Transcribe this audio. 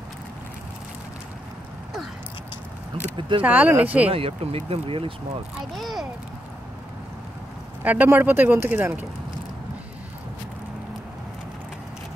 అంత పెద్ద చాలు Nishi. You have to make them really small. I did. అడ్డం పడిపోతాయి గొంతుకి దానికి.